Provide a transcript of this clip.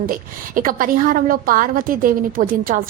ఇక పరిహారంలో పార్వతీదేవిని పూజించాల్సి.